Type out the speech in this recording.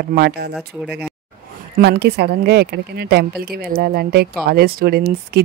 అనమాట అలా చూడగానే. మనకి సడన్గా ఎక్కడికైనా టెంపుల్కి వెళ్ళాలంటే కాలేజ్ స్టూడెంట్స్కి.